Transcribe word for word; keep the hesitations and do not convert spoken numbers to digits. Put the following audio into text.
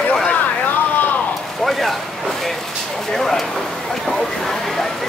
过来，我一下，我给过来，我头前头来。